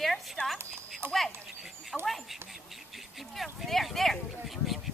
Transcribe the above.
There, stop. Away. Away. Good girl. There, there.